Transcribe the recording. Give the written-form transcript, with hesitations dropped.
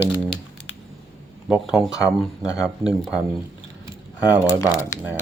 เป็น บล็อกทองคำนะครับ 1,500 บาทนะ